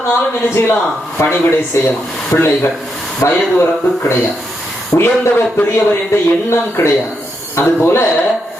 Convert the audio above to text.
என்ன செய்யலாம்? பணிவிடை செய்யலாம். பிள்ளைகள் வயது வரம்பு கிடையாது, உயர்ந்தவர் பெரியவர் என்ற எண்ணம் கிடையாது. அதுபோல.